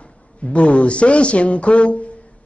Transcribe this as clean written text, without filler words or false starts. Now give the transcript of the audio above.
无洗身躯。